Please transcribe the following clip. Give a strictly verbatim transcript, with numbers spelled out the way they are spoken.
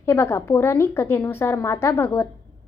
हे बघा, पौराणिक कथेनुसार माता भगवत.